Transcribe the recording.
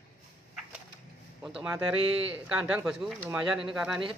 Untuk materi kandang bosku lumayan ini, karena ini